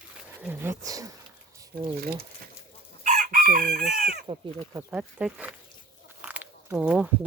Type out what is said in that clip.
Evet. Şöyle içeriye geçtik. Kapıyı da kapattık. Oh.